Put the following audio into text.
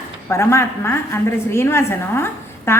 ಪರಮಾತ್ಮ ಅಂದರೆ ಶ್ರೀನಿವಾಸನು.